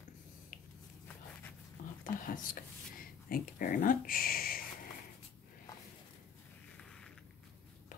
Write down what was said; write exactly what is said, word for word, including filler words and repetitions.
Off the husk. Thank you very much.